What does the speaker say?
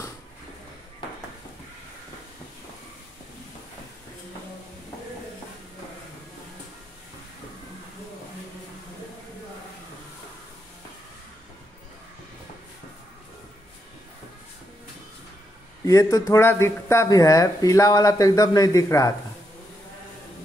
ये तो थोड़ा दिखता भी है, पीला वाला तो एकदम नहीं दिख रहा था।